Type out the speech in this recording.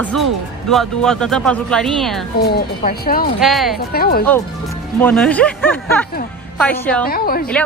Azul? Da tampa azul clarinha? O Paixão? É. Uso até hoje. Oh, Monange? Paixão. Até hoje. Ele é